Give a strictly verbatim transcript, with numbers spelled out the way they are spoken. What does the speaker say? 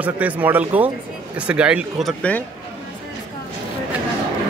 सकते हैं इस मॉडल को, इससे गाइड हो सकते हैं।